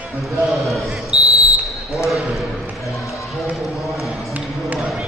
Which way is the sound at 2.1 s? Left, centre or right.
Centre.